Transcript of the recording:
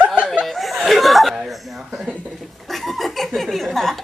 All right. Right now.